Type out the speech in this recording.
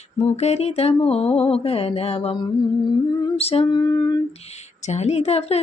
മുഖരിതമോഹനവംശം ചലിത.